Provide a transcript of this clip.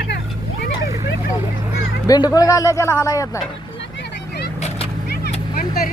बिंडकुळ घालले, त्याला हाला येत नाही. पण तरी.